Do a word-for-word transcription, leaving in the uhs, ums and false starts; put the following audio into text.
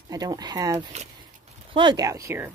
I don't have plug out here.